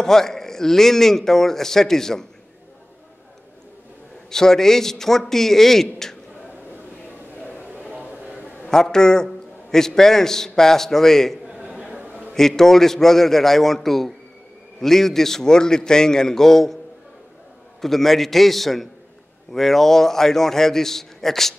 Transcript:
Of a leaning towards asceticism. So at age 28, after his parents passed away, he told his brother that I want to leave this worldly thing and go to the meditation where all I don't have this